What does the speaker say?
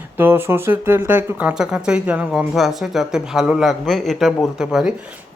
তো সর্ষের তেলটা একটু কাঁচা কাঁচাই যেন গন্ধ আসে, যাতে ভালো লাগবে, এটা বলতে পারি।